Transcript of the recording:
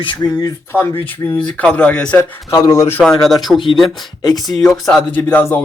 3100, tam bir 3100'lük kadro arkadaşlar. Kadroları şu ana kadar çok iyiydi. Eksiği yok, sadece biraz daha.